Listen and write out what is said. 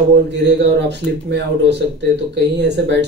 Ball गिरेगा और आप स्लिप में आउट हो सकते हैं। तो कहीं ऐसे बैट्समैन।